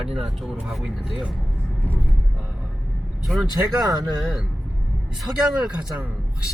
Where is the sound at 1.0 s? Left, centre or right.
Centre.